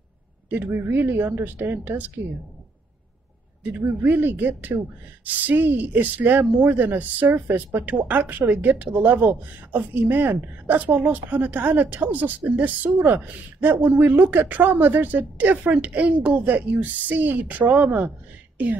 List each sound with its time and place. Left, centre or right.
0.8 s speech: right
3.8 s speech: right